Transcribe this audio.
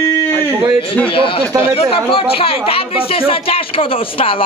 Aj po vaječníkoch dostanete. No to počkaj, tam by ste sa ťažko dostávali.